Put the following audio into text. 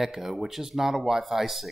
Echo, which is not a Wi-Fi 6.